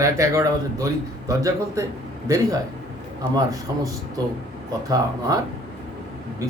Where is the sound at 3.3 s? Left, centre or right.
Centre.